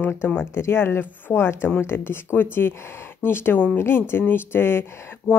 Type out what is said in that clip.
Multe materiale, foarte multe discuții, niște umilințe, niște